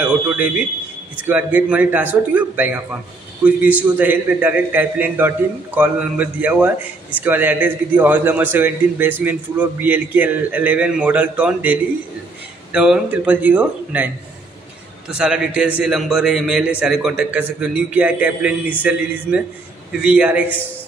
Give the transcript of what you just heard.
Auto debit. इसके बाद get money transfer to your bank account. कुछ भी इशू होता है help@tapland.in, call number दिया हुआ है। इसके बाद एड्रेस भी दिया, house number 17, basement floor, BLK 11, Model Town, Delhi 100009। तो सारा डिटेल्स है, नंबर है, ईमेल है, सारे कॉन्टैक्ट कर सकते हो। न्यू क्या है टैपलैंड इनिशियल रिलीज में VRX।